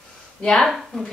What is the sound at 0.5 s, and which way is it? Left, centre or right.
Speech, centre.